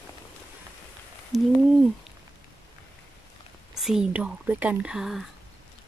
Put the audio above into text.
นี่ สี่ดอกด้วยกันค่ะ